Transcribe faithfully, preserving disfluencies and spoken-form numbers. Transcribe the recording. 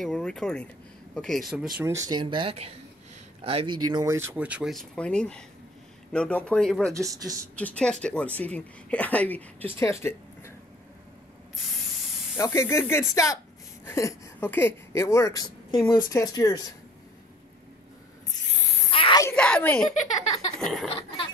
We're recording. Okay, so Mister Moose, stand back. Ivy, do you know which, which way it's pointing? No, don't point at your brother. Just, just, just test it once. See if you can. Here, Ivy, just test it. Okay, good, good. Stop. Okay, it works. Hey, Moose, test yours. Ah, you got me.